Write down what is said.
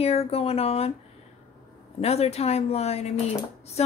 Here going on. Another timeline. I mean, so